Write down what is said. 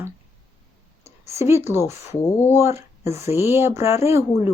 Світлофор, зебра, регулювальник.